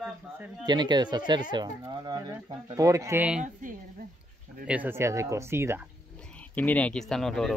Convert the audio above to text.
Tiene que deshacerse, ¿va? Porque esa se hace cocida. Y miren, aquí están los